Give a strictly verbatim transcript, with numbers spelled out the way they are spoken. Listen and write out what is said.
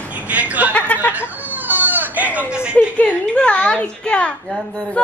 എന്താണ്? ഞാൻ.